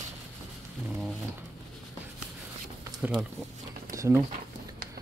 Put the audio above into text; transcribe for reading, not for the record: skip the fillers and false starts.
Oh. Kral ko. Sino?